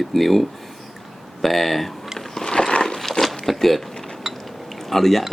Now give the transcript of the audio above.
10 นิ้ว แต่ ถ้าเกิด เอาระยะ